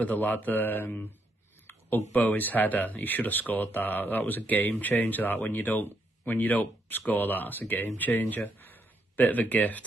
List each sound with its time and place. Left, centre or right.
0.0 s speech: left